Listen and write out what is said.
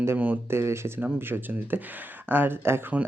মুহূর্তে এসেছিলাম বিসর্জন দিতে। আর এখন।